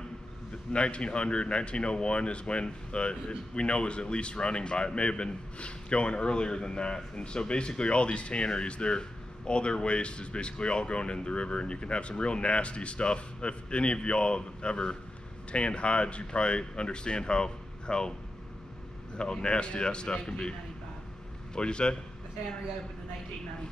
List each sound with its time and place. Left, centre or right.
0.7 s speech: left
19.1 s speech: left
21.5 s speech: left